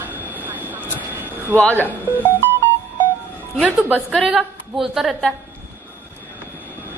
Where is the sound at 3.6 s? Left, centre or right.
Centre.